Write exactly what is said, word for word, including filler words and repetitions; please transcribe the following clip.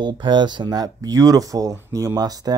Pass and that beautiful new Mustang.